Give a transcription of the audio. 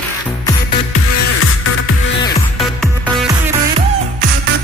(no speech)